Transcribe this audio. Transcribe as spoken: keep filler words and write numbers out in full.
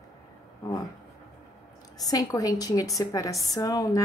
Ó, sem correntinha de separação, nada.